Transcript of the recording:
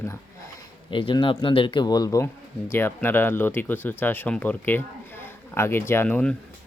না। এই জন্য আপনাদেরকে বলবো যে আপনারা লতি কচু চাষ সম্পর্কে আগে জানুন।